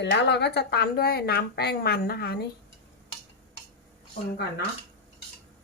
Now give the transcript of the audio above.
ร็จแล้วเราก็จะตามด้วยน้ำแป้งมันนะคะนี่ คนก่อนเนาะ